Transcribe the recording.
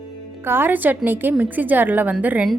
கார சட்னிக்கு மிக்சி ஜாரில் வந்து 2